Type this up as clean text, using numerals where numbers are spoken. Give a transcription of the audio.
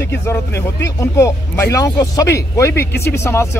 की जरूरत नहीं होती। उनको, महिलाओं को सभी, कोई भी किसी भी समाज से।